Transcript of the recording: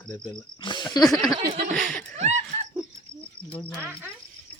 કરે પેલા.